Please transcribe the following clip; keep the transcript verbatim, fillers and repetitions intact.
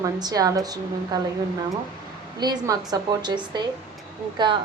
మంచి ఆలోచన మేము కలిగి ఉన్నాము. ప్లీజ్ మాకు సపోర్ట్ చేస్తే ఇంకా.